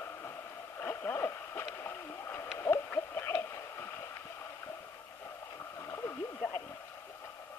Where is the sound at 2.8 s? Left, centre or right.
Left.